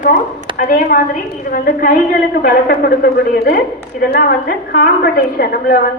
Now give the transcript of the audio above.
அதே மாதிரி இது வந்து கைகளுக்கு பலத்தை கொடுக்கக்கூடியது. இதெல்லாம் வந்து காம்படிஷன் நம்மள வந்து.